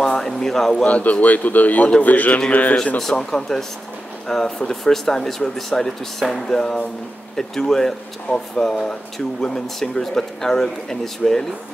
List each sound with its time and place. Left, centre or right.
0.0 s a sound: centre
0.8 s speech: left
3.0 s speech: centre